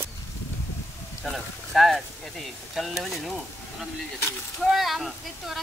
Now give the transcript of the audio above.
चलो का यति चल ले नु तुरंत मिल जाती। थोड़ा हम तोरा।